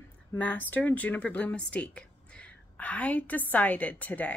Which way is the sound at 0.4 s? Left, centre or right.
Left.